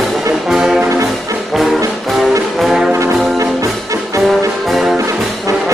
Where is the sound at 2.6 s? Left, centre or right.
Centre.